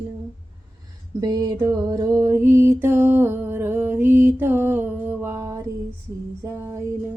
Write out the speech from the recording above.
भेद रहित रहित वारीसी जाईन.